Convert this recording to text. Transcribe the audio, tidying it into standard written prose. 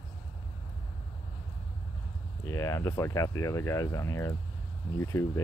Yeah, I'm just like half the other guys down here on YouTube.